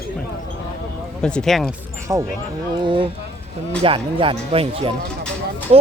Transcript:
เพิ่นสิแท่งเข้าบ่โอ้มันย่านมันย่านบ่ให้เขียน โอ้